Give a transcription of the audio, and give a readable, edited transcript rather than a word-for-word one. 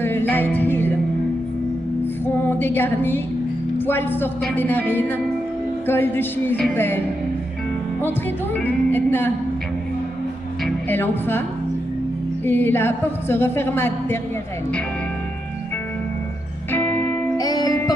Lighthill. Front dégarni, poils sortant des narines, col de chemise ouvert. Entrez donc, Edna. Elle entra et la porte se referma derrière elle. Elle